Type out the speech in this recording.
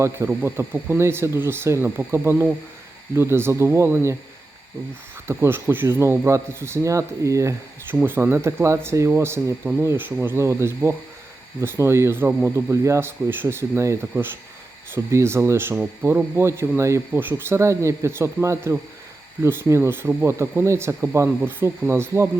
Робота по куниці дуже сильно, по кабану. Люди задоволені. Також хочу знову брати цуценят, і чомусь вона не текла цієї осені. Планую, що, можливо, десь Бог весною її зробимо дубль в'язку і щось від неї також собі залишимо. По роботі в неї пошук середній, 500 метрів, плюс-мінус робота куниця, кабан, борсук, вона злобна.